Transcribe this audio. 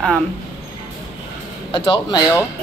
Adult male.